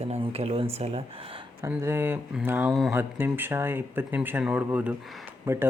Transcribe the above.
ನಂಗೆ ಕೆಲವೊಂದು ಸಲ. ಅಂದರೆ ನಾವು 10 ನಿಮಿಷ 20 ನಿಮಿಷ ನೋಡ್ಬೋದು, ಬಟ್.